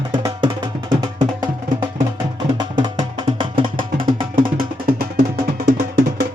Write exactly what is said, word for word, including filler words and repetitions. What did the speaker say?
(no speech)